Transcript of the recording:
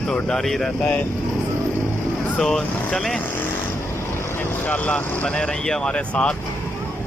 तो डर ही रहता है। तो चलें इंशाल्लाह बने रहिए हमारे साथ।